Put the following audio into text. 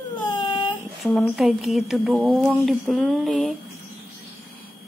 Cuman kayak gitu doang dibeli.